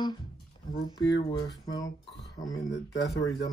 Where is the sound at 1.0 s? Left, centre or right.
Left.